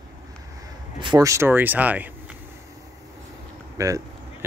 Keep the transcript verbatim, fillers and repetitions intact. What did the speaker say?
Four stories high. But